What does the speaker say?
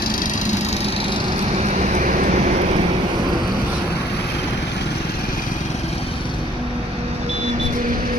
(no speech)